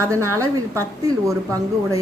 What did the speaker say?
அதன் அளவில் 10ல் 1 பங்கு உடைய.